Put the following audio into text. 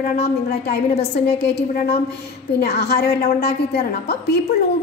വിടണം, നിങ്ങളെ ടൈമിന് ബസ്സിനെ കയറ്റി വിടണം, പിന്നെ ആഹാരമെല്ലാം ഉണ്ടാക്കി തരണം. അപ്പം പീപ്പിൾ.